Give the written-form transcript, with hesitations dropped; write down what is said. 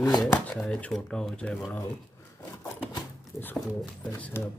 है, चाहे छोटा हो चाहे बड़ा हो। इसको ऐसे आप।